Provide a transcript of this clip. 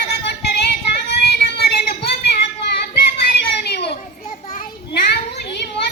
ಕೊಟ್ಟರೆ ಜಾಗವೇ ನಮ್ಮದೆಂದು ಬೊಬ್ಬೆ ಹಾಕುವ ಅಬ್ಬೆಪಾರಿಗಳು ನೀವು. ನಾವು ಈ.